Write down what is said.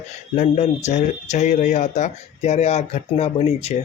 London જઈ રહ્યા હતા ત્યારે આ ઘટના બની છે.